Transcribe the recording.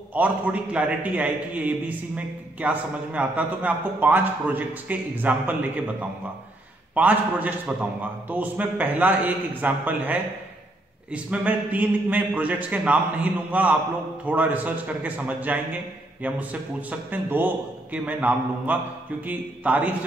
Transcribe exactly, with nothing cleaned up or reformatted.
और थोड़ी क्लैरिटी आए कि ये एबीसी में क्या समझ में आता है, तो मैं आपको पांच प्रोजेक्ट्स के एग्जाम्पल लेके बताऊंगा, पांच प्रोजेक्ट्स बताऊंगा। तो उसमें पहला एक एग्जाम्पल है, इसमें मैं तीन में प्रोजेक्ट्स के नाम नहीं लूंगा, आप लोग थोड़ा रिसर्च करके समझ जाएंगे या मुझसे पूछ सकते हैं। दो के मैं नाम लूंगा क्योंकि तारीफ।